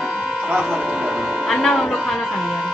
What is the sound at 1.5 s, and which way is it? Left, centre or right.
Music, centre.